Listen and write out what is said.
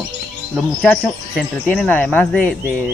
Los muchachos se entretienen además de